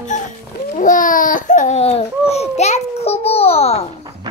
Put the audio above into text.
Whoa, that's cool.